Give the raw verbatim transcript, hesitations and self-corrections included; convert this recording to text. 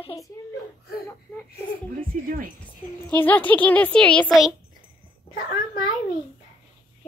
What is he doing? He's not taking this seriously. Put on my ring.